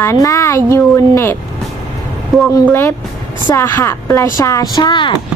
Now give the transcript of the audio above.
หน้ายูเนป วงเล็บสหประชาชาติ